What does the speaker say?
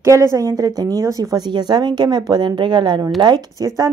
Que les haya entretenido. Si fue así, ya saben que me pueden regalar un like. Si están